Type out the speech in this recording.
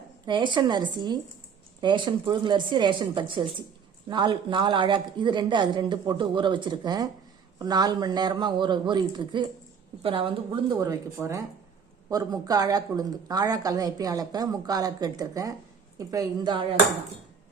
Ration அரிசி, ration புழுங்கல் அரிசி, ரேஷன் பச்சை அரிசி 4 அழாக்கு, இது 2 அது 2 போட்டு ஊற வச்சுருக்கேன். ஒரு 4 மணி நேரமாக ஊறிக்கிட்டு இருக்கு. இப்போ நான் வந்து உளுந்து ஊற வைக்க போகிறேன். ஒரு முக்கால் அழாக்கு உளுந்து, ஆழாக்கால் தான் எப்பயும் அளப்பேன், முக்கால் அழாக்கு எடுத்திருக்கேன். இப்போ இந்த அழாக்கு தான்.